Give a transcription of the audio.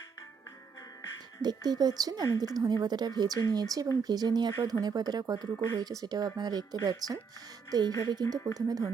দেখতেই পাচ্ছেন আমি কিন্তু ধনে পাতাটা ভেজে নিয়েছি এবং ভেজে নেওয়ার পর ধনে পাতাটা কতটুকু হয়েছে সেটাও আপনারা দেখতে পাচ্ছেন। তো এইভাবে কিন্তু প্রথমে ধনে